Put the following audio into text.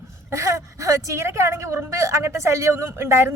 ചീരക്കാണെങ്കിൽ ഉറുമ്പ് അങ്ങനത്തെ ശല്യമൊന്നും ഉണ്ടായിരുന്നില്ല.